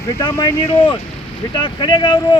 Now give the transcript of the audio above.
Vita Mayani road, Vita Kadegaon road.